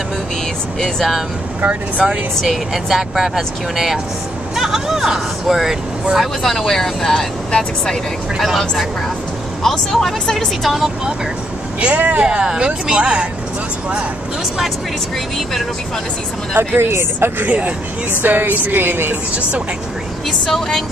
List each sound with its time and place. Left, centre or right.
0.7 s speech: centre
1.7 s speech: right
2.4 s speech: centre
6.4 s speech: centre
8.4 s speech: centre
11.8 s speech: right
12.2 s speech: centre
16.5 s speech: right
17.5 s speech: right
20.2 s speech: centre